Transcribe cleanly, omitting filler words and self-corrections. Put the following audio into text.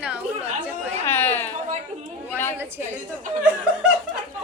না, ও লজ্জা পায়। হ্যাঁ। ও আসলে ছেলে তো।